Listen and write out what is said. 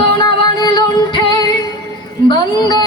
বাণী লুণ্ঠে বন্দে।